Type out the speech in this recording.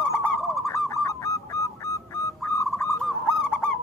(no speech)